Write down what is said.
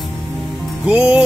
Good.